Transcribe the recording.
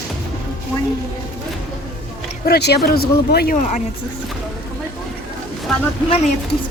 Прикольні. Коротше, я беру з голубою, Аня це з кроликами. Ладно, в мене є такий.